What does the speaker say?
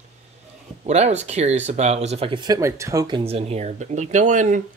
What I was curious about was if I could fit my tokens in here, but like no one.